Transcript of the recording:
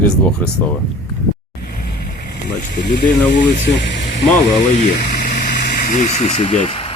Різдво Христове. Бачите, людей на вулиці мало, але є. Не всі сидять.